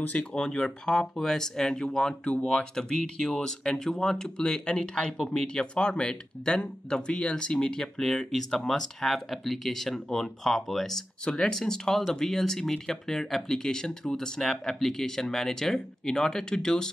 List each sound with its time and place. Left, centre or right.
0.2 s speech: left